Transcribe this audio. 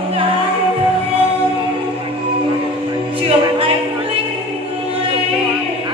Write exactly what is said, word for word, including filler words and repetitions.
Trường Anh Linh.